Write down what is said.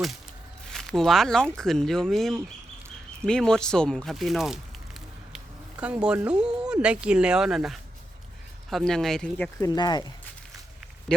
เมื่อวานลองขึ้นอยู่มีมดส้มค่ะพี่น้อง ข้างบนนู้นได้กินแล้วน่ะนะ ทำยังไงถึงจะขึ้นได้